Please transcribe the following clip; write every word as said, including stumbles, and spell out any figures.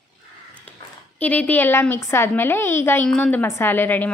ಈ ರೀತಿ ಎಲ್ಲ ಮಿಕ್ಸ್ ಆದಮೇಲೆ ಈಗ ಇನ್ನೊಂದು ಮಸಾಲೆ ರೆಡಿ.